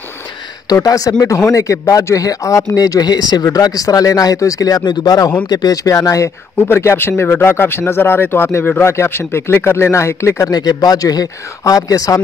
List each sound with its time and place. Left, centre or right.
0.8 s speech: left
1.2 s speech: left
3.4 s speech: left
6.7 s speech: left
10.5 s speech: left